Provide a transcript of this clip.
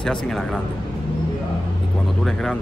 Se hacen en las grandes. Y cuando tú eres grande,